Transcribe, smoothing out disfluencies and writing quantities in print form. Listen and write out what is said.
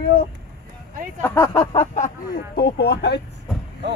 What?